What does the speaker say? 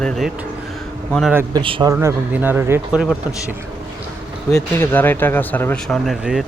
Rate. মনে রাখবেন, স্বর্ণ এবং দিনারের রেট পরিবর্তনশীল। কুয়েত থেকে যারাই টাকা ছাড়বেন, স্বর্ণের রেট।